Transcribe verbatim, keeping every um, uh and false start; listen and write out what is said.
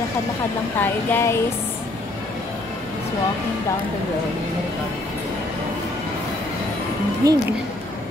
Lakad-lakad lang tayo, guys. Just walking down the road. Lamig.